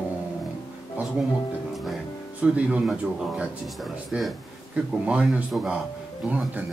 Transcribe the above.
パソコン持ってるので、それでいろんな情報をキャッチしたりして、結構周りの人がどうなってんだ。